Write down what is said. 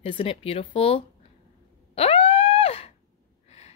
Isn't it beautiful? Ah!